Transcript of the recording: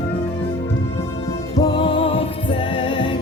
Bo chcę.